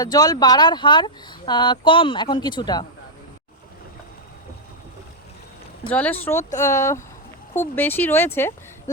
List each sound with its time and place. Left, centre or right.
0.0 s speech: centre
5.9 s speech: centre